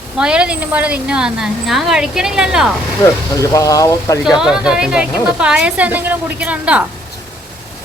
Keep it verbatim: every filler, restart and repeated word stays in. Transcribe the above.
മൊയല് തിന്നും പോലെ തിന്നുവാന്ന്. ഞാൻ കഴിക്കണില്ലല്ലോ. ഏ, പാവം കഴിക്കാത്ത. ചോറും കറിയും കഴിക്കുമ്പോ പായസം എന്തെങ്കിലും കുടിക്കണുണ്ടോ?